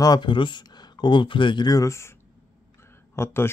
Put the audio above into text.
Ne yapıyoruz? Google Play'e giriyoruz. Hatta